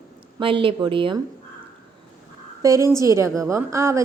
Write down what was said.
മല്ലിപ്പൊടിയും പെരുംജീരകവും.